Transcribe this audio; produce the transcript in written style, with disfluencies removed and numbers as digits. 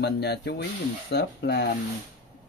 Mình chú ý dùm shop là.